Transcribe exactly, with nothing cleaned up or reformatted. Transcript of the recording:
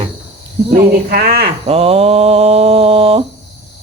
นี่นี่ค่ะ โอ้